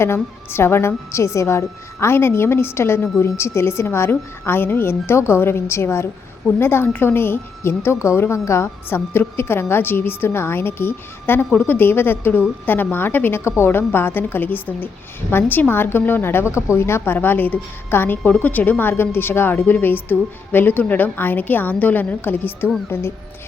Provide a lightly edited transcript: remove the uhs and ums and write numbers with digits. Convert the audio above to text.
శ్రవణం చేసేవాడు. ఆయన నియమనిష్టలను గురించి తెలిసిన వారు ఆయనను ఎంతో గౌరవించేవారు. ఉన్న దాంట్లోనే ఎంతో గౌరవంగా సంతృప్తికరంగా జీవిస్తున్న ఆయనకి తన కొడుకు దేవదత్తుడు తన మాట వినకపోవడం బాధను కలిగిస్తుంది. మంచి మార్గంలో నడవకపోయినా పర్వాలేదు, కానీ కొడుకు చెడు మార్గం దిశగా అడుగులు వేస్తూ వెళుతుండడం ఆయనకి ఆందోళనను కలిగిస్తూ ఉంటుంది.